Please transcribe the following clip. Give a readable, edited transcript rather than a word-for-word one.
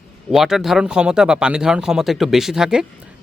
Water ধারণ ক্ষমতা বা পানি ধারণ ক্ষমতা একটু বেশি থাকে।